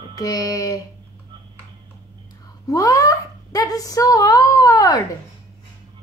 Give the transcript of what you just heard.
Okay. What? That is so hard.